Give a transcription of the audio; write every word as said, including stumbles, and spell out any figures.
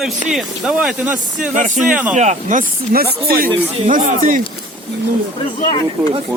Всі, давайте на, сці- на сцену. На, с- на сці, на сці.